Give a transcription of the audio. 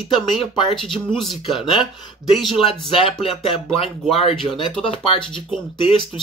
E também a parte de música, né? Desde Led Zeppelin até Blind Guardian, né? Toda a parte de contexto.